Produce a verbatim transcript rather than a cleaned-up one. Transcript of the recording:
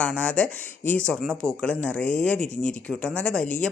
കാണാതെ ഈ സ്വർണ്ണ പൂക്കൾ നിറയെ വിരിഞ്ഞിരിക്കും കേട്ടോ. നല്ല വലിയ.